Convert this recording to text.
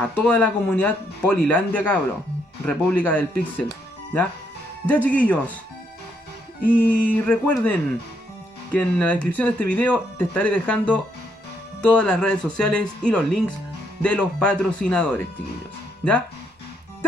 A toda la comunidad Polilandia, cabro. República del Pixel, ¿ya? Ya, chiquillos. Y recuerden que en la descripción de este video te estaré dejando todas las redes sociales y los links de los patrocinadores, chiquillos, ¿ya?